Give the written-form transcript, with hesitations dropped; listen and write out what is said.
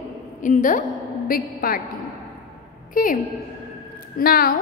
In the big party. Okay. Now.